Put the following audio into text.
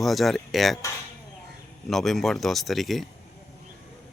2001 November 10 তারিখে।